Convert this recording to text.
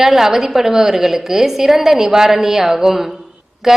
அவதிப்படுபவர்களுக்கு சிறந்த நிவாரணியாகும்.